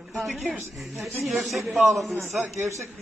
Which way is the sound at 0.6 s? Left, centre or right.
Right.